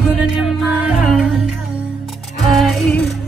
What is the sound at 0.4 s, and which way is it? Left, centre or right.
Music, centre.